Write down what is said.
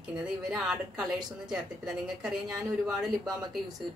ഇവർ added colours ഒന്നും ചേർത്തിട്ടില്ല. നിങ്ങൾക്കറിയാം, ഞാൻ ഒരുപാട് ലിപ് ബാമൊക്കെ യൂസ് ചെയ്തിട്ടുണ്ട്.